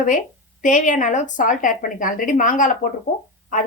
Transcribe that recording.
தேவையான அளவுக்கு salt add பண்ணிக்கலாம். ஆல்ரெடி மாங்காயில் போட்டிருக்கோம். அது.